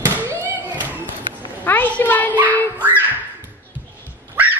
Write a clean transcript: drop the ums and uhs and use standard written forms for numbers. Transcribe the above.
Hi, Shimani.